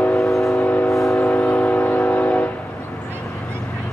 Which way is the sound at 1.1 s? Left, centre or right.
Left.